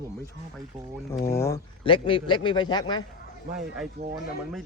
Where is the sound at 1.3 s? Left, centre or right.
Centre.